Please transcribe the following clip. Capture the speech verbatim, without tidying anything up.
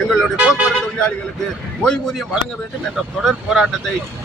எங்களுடைய போக்குவரத்து தொழிலாளிகளுக்கு ஓய்வூதியம் வழங்க வேண்டும் என்ற தொடர் போராட்டத்தை.